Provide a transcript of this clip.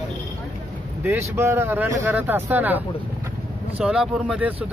देशभर रन करत असताना सोलापूरमध्ये सुद्धा.